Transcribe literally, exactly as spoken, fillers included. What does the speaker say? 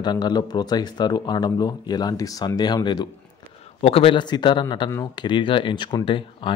రంగాల్లో ప్రోత్సహిస్తారు అనడంలో ఎలాంటి సందేహం లేదు. ఒకవేళ సితార నటనను కెరీర్గా ఎంచుకుంటే.